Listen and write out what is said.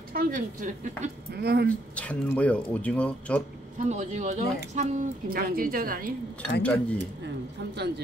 참김치. 찬 뭐야, 오징어 젓? 참 오징어도 네. 참 김장김치. 낙지젓 아니? 참짠지. 응, 참짠지.